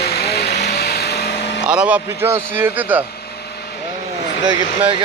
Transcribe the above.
Araba pijon sıyırdı da. Üstüne gitmeye.